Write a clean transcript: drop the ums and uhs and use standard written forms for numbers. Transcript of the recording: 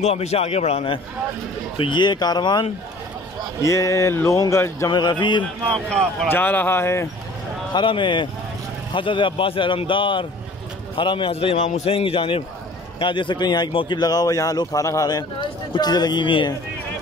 को हमेशा आगे बढ़ाना है। तो ये कारवान, ये लोगों का जम गफ़ीर जा रहा है हरम हज़रत अब्बास अलमदार, हरम हज़रत इमाम हुसैन की जानिब। यहाँ देख सकते हैं, यहाँ एक मौक़िफ़ लगा हुआ है, यहाँ लोग खाना खा रहे हैं, कुछ चीज़ें लगी हुई हैं।